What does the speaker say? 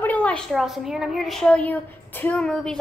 Everybody, Leister Awesome here, and I'm here to show you two movies.